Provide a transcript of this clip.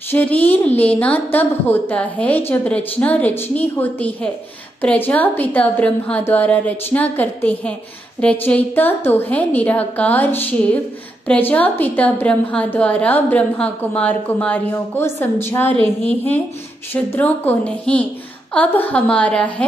शरीर लेना तब होता है जब रचना रचनी होती है। प्रजापिता ब्रह्मा द्वारा रचना करते हैं। रचयिता तो है निराकार शिव। प्रजापिता ब्रह्मा द्वारा ब्रह्मा कुमार कुमारियों को समझा रहे हैं, शूद्रों को नहीं। अब हमारा है।